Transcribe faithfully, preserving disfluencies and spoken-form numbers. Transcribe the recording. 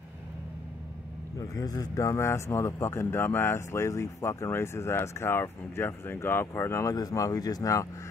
Look, here's this dumbass, motherfucking dumbass, lazy fucking racist ass coward from Jefferson Golf Cart. Now look at this motherfucker, he just now.